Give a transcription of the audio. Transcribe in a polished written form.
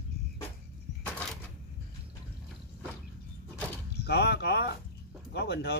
Có bình thường.